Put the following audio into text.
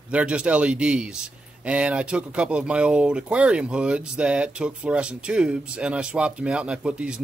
They're just LEDs. And I took a couple of my old aquarium hoods that took fluorescent tubes and I swapped them out and I put these